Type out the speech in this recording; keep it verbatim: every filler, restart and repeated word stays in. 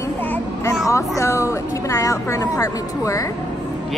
And also keep an eye out for an apartment tour.